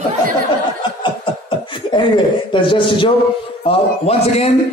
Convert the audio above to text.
Anyway, that's just a joke. Once again,